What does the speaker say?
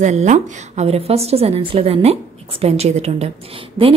എല്ലാം അവർ ഫസ്റ്റ് സെൻറ്റൻസിൽ തന്നെ എക്സ്പ്ലെയിൻ ചെയ്തിട്ടുണ്ട്. Then.